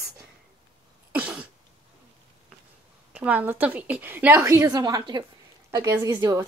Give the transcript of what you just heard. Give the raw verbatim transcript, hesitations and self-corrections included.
Come on, lift up. No, he doesn't want to. Okay, let's just do it with.